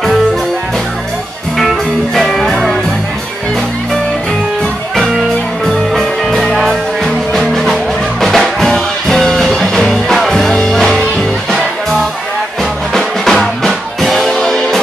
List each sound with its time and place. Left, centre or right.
2.1 s music: centre
5.7 s music: centre